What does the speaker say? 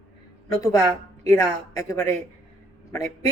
নতুবা এরা একেবারে মানে।